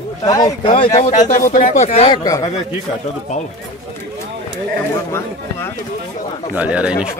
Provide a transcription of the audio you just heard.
Tá voltando, tá voltando pra cá, cara. Vai aqui, cara, tá do Paulo. Galera aí nos